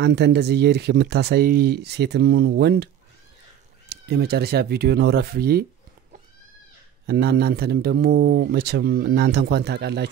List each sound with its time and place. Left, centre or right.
0.0 s speech: right
3.9 s speech: right
7.1 s speech: right